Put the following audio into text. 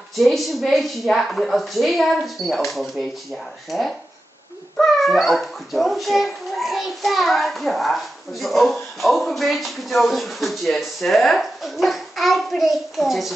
Jay is een beetje ja, als Jay jarig is, ben jij ook wel een beetje jarig, hè? Ben jij ook een cadeautje? Ook krijgen we geen taart. Ja, maar zo ook een beetje cadeautje voor Jess, hè? Ik mag uitprikken. Jess.